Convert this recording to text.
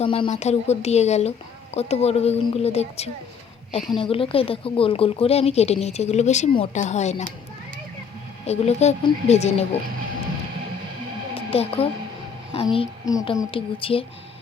আমার মাথার উপর দিয়ে গেল। কত বড় বেগুনগুলো দেখছো। এখন এগুলোকে দেখো গোল গোল করে আমি কেটে নিয়েছি, এগুলো বেশি মোটা হয় না। এগুলোকে এখন ভেজে নেব। দেখো আমি মোটামুটি গুছিয়ে।